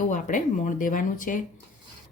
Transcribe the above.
એવું આપણે મોણ દેવાનું છે.